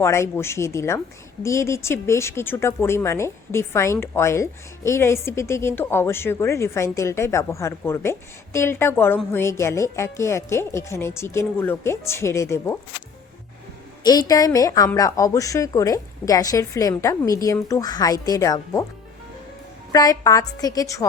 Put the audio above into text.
কড়াই বসিয়ে দিলাম, দিয়ে দিচ্ছি বেশ কিছুটা পরিমাণে রিফাইন্ড অয়েল। এই রেসিপিতে কিন্তু অবশ্যই করে রিফাইন্ড তেলটাই ব্যবহার করবে। তেলটা গরম হয়ে গেলে একে একে এখানে চিকেনগুলোকে ছেড়ে দেব। এই টাইমে আমরা অবশ্যই করে গ্যাসের ফ্লেমটা মিডিয়াম টু হাইতে রাখবো। প্রায় 5 থেকে 6।